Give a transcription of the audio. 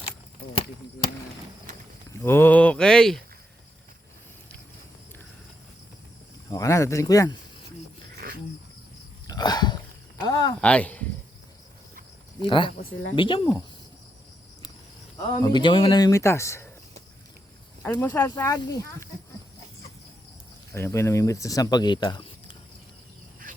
Oh, hindi na. Okay. Okay na, dadalhin ko yan. Ah, Ay, Tara. dito ko sila. Bigyan mo. Oh, O, bigyan mo yung namimitas. Almusal sagi. Ayan po yung namimitas ng sampagita.